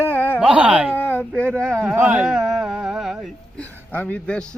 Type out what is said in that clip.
ভাই। বেড়াই আমি দেশ।